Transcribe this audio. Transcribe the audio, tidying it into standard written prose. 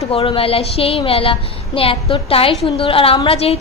বড় মেলা, সেই মেলা মানে এতটাই সুন্দর। আর আমরা যেহেতু।